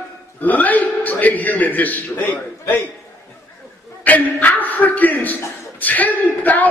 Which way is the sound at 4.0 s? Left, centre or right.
Left.